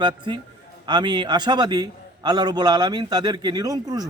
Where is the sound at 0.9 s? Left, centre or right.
Centre.